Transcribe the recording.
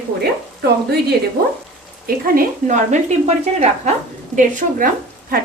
করে টক দই দিয়ে দেব। এখানে নর্মাল টেম্পারেচারে রাখা 150 গ্রাম।